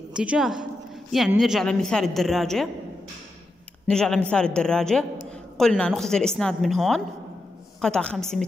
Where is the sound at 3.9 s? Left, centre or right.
Centre.